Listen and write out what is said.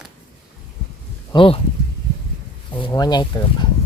นี่ อันนี้หัวใหญ่เติบ